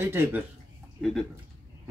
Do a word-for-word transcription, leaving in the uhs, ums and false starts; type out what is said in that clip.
এই টাইপের। এই টাইপের।